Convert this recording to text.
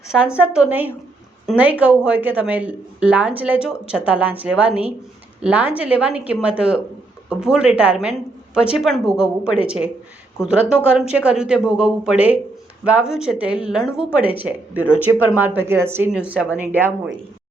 સાંસદ તો નહીં નહીં કહ્યું હોય કે તમે લાંચ લેજો, છતાં લાંચ લેવાની કિંમત ભૂલ રિટાયરમેન્ટ પછી પણ ભોગવવું પડે છે. કુદરતનો કર્મ છે, કર્યું તે ભોગવવું પડે, વાવ્યું છે તે લણવું પડે છે. Bureau chief Parmar Bhagirathsinh, News 7 India, Muli.